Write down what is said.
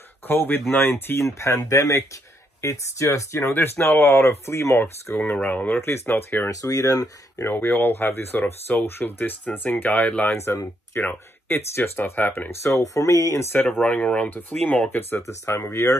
COVID-19 pandemic, it's just, you know, there's not a lot of flea markets going around, or at least not here in Sweden. You know, we all have these sort of social distancing guidelines and, you know, it's just not happening. So for me, instead of running around to flea markets at this time of year,